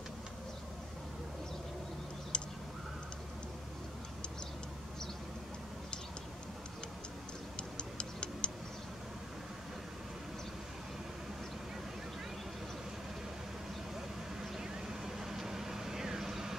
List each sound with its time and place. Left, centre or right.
2.3 s a sound: left
7.5 s clock: left
14.6 s vehicle: centre